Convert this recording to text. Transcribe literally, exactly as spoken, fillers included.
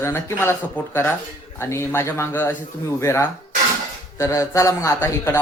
तर नक्की मला सपोर्ट करा आणि माझ्या मागं असेच तुम्ही उभे राहा. तर चला मग आता इकडं.